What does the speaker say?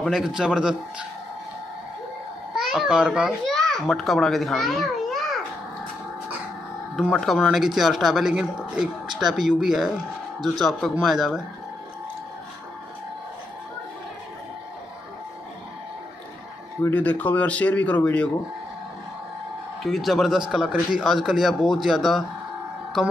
आपने एक ज़बरदस्त आकार का मटका बना के दिखाना है। तो मटका बनाने की 4 स्टेप है, लेकिन एक स्टेप you भी है जो चाक पर घुमाया जावे। वीडियो देखो भी और शेयर भी करो वीडियो को, क्योंकि ज़बरदस्त कलाकृति आजकल यह बहुत ज़्यादा।